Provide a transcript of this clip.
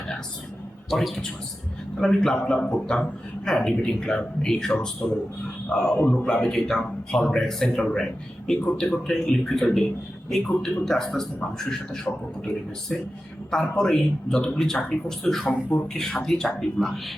আছে, অনেক কিছু আছে। তাহলে আমি ক্লাব ক্লাব করতাম, হ্যাঁ, ডিবেটিং ক্লাব, এই সমস্ত অন্য ক্লাবে যেতাম, হল rank, central rank, এই করতে করতে ইলেকট্রিক্যাল ডে, এই করতে করতে আস্তে আস্তে মানুষের সাথে সম্পর্ক তৈরি হয়েছে। তারপরেই যতগুলি চাকরি করছে ওই সম্পর্কের সাথেই চাকরিগুলো।